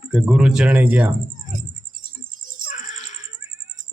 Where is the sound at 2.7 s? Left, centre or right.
Left.